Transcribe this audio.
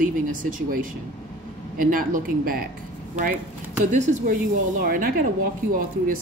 Leaving a situation and not looking back, right? So this is where you all are. And I got to walk you all through this.